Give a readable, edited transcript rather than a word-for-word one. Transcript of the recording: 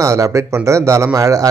நான் அதில் அப்டேட் பண்ணுறேன். தாராளமாக.